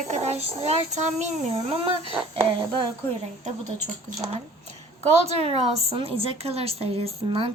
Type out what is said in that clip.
Arkadaşlar, tam bilmiyorum ama böyle koyu renkte, bu da çok güzel. Golden Rose'un Ice Color serisinden.